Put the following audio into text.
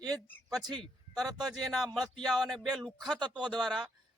એ પછી તરત જ એના મળતિયાઓ અને બે લુખ્ખા તત્વો દ્વારા.